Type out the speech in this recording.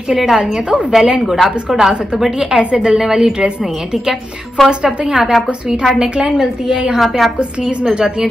के लिए डालनी है तो well and good, आप इसको डाल सकते हो, बट ये ऐसे डलने वाली ड्रेस नहीं है, ठीक है। फर्स्ट अप तो यहाँ पे आपको sweet heart neckline मिलती है, यहाँ पे आपको स्लीव्स मिल जाती हैं।